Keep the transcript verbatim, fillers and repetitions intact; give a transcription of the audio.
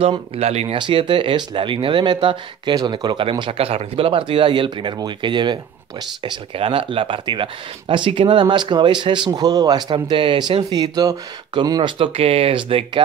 La línea siete es la línea de meta, que es donde colocaremos la caja al principio de la partida y el primer buggy que lleve pues es el que gana la partida. Así que nada más, como veis, es un juego bastante sencillito, con unos toques de